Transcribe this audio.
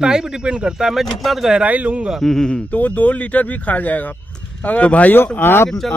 Type depend करता है, मैं जितना गहराई लूंगा तो वो 2 लीटर भी खा जाएगा। तो भाइयों आप।